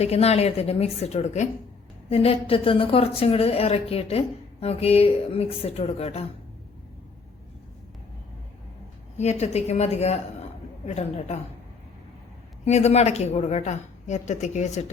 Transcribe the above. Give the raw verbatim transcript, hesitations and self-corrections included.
നാളികേരത്തിന്റെ mix ഇട്ട് കൊടുക്കുക. ഇതിന്റെ അറ്റത്തുനിന്ന് കുറച്ചും കൂടി ഇറക്കിയിട്ട് നമുക്ക് ഈ മിക്സ് ഇട്ട് കൊടുക്കാം കേട്ടോ. ഈ അറ്റത്തേക്കും അധികം ഇടണ്ട കേട്ടോ. ഇനി ഇത് മടക്കി കൊടുക്കാം കേട്ടോ, ഈ അറ്റത്തേക്ക് വെച്ചിട്ട്.